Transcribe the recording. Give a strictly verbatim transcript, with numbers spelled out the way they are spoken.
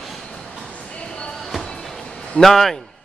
Nine.